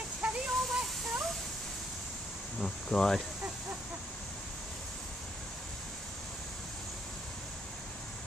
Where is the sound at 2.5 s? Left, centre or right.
Centre.